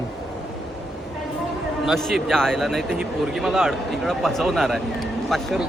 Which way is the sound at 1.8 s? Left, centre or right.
Centre.